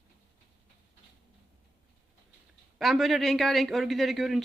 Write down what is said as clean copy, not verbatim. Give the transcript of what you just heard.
Ben böyle rengarenk örgüleri görünce